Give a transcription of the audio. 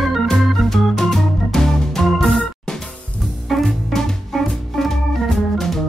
(no speech)